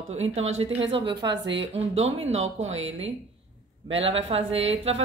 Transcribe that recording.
Então a gente resolveu fazer um dominó com ele. Bela vai fazer. Tu vai